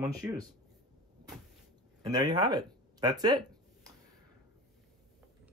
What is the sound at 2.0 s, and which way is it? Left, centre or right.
Speech, centre.